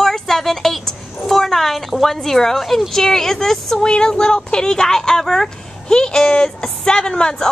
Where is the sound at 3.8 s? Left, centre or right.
Centre.